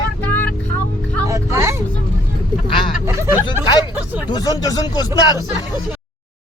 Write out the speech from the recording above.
खाऊन खाऊन. काय? हा, टुसून काय, टुसून टुसून कुसणार.